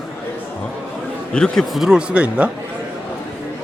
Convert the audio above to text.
어? 이렇게 부드러울 수가 있나?